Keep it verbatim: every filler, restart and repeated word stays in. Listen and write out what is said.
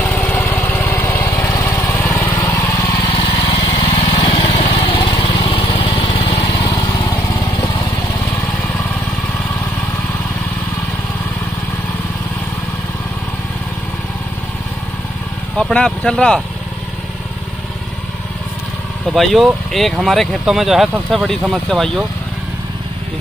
अपने आप चल रहा। तो भाइयों एक हमारे खेतों में जो है सबसे बड़ी समस्या भाइयों।